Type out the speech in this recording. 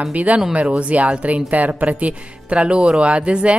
Da numerosi altri interpreti, tra loro ad esempio.